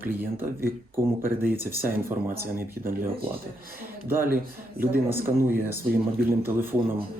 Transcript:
Клієнта, в якому передається вся інформація, необхідна для оплати. Далі людина сканує своїм мобільним телефоном.